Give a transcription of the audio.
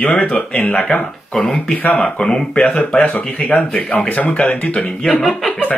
Yo me meto en la cama con un pijama, con un pedazo de payaso aquí gigante, aunque sea muy calentito en invierno, está